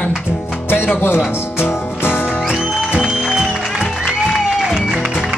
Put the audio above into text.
Pedro Cuevas.